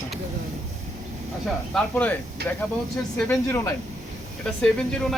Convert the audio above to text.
আচ্ছা, তারপরে দেখাবো হচ্ছে 709। এটা 709।